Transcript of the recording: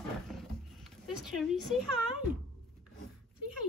There's Cherry. Say hi. Say hi.